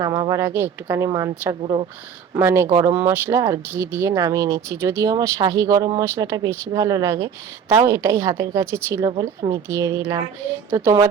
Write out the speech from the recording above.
নামাবার আগে একটুখানি মান্ত্রা গুঁড়ো মানে গরম মশলা আর ঘি দিয়ে নামিয়ে নিচ্ছি। যদিও আমার শাহি গরম মশলাটা বেশি ভালো লাগে, তাও এটাই হাতের কাছে ছিল বলে আমি দিয়ে দিলাম। তো তোমাদের।